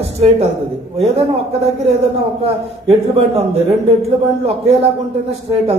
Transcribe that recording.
Straight వెళ్తుంది. ఏదైనా ఒక్క దగ్గర ఏదైనా ఒక ఎడ్ల బండి ఉంది, రెండు ఎడ్ల బండ్లు ఒకేలాగా ఉంటేనే స్ట్రైట్ వెళ్తుంది.